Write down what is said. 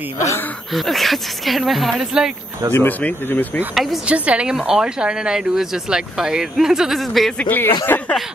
I got so scared. My heart is like. Did you miss me? Did you miss me? I was just telling him all Sharan and I do is just like fight. So this is basically it.